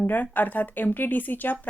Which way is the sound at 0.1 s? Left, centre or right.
Left.